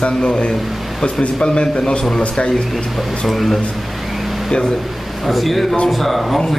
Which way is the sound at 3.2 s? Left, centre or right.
Centre.